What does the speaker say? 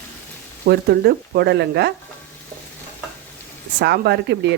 ஒரு துண்டு புடலங்காய். சாம்பாருக்கு இப்படி.